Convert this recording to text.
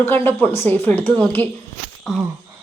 കണ്ടപ്പോൾ സേഫ് എടുത്തു നോക്കി. ആ.